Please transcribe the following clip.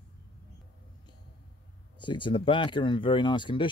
Seats in the back are in very nice condition.